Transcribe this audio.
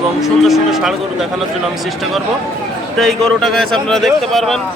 এবং সুন্দর সুন্দর ষাঁড় গরু দেখানোর জন্য আমি চেষ্টা করব। তো এই গরুটা গাইস আপনারা দেখতে পারবেন।